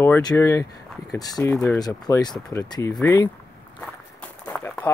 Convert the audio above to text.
Storage area. You can see there's a place to put a TV. Got